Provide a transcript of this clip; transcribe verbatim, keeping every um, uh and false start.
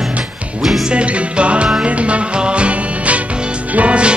We said goodbye and my heart was.